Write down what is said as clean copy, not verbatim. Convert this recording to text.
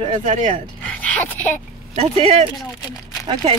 Is that it? That's it. That's it? Okay.